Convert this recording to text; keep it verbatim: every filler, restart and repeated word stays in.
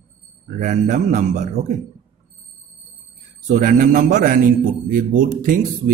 Random number. Okay, so random number and input, both things we